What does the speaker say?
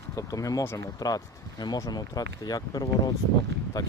Тобто ми можемо втратити. Ми можемо втратити як первородство, так.